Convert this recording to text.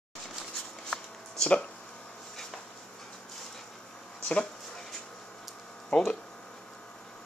Sit up. Sit up. Hold it.